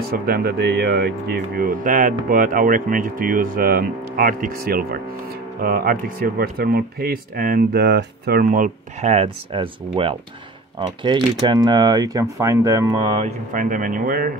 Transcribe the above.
Of them that they give you that, but I would recommend you to use Arctic Silver thermal paste and thermal pads as well. Okay, you can find them anywhere.